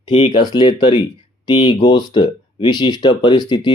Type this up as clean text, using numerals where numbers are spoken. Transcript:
ठीक असले तरी ती गोष्ट विशिष्ट परिस्थितीत.